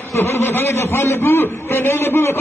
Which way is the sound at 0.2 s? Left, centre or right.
Left.